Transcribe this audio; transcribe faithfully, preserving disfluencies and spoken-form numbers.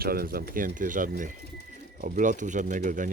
Wieczorem zamknięty, żadnych oblotów, żadnego ganiania.